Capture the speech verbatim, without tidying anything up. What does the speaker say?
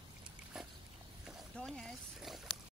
Dones.